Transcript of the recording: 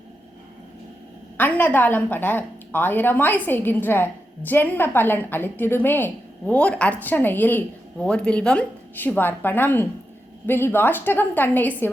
அன்னதானம் பல ஆயிரமாய் செய்கின்ற ஜென்ம பலன் அளித்திடுமே ஓர் அர்ச்சனையில் ஓர் வில்வம் சிவார்ப்பணம். வில்வாஷ்டகம் தன்னை சிவ.